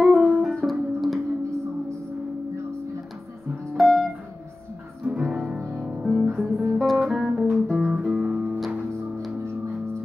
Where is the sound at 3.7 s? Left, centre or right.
Centre.